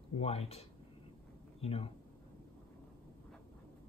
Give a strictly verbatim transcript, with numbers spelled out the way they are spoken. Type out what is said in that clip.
White, you know.